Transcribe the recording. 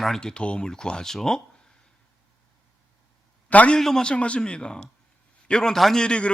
하나님께 도움을 구하죠. 다니엘도 마찬가지입니다. 여러분, 다니엘이